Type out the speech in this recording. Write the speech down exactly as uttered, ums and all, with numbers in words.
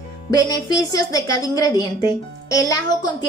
Beneficios de cada ingrediente. El ajo contiene